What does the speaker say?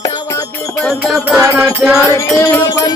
वाती पंच प्राणाची आरती.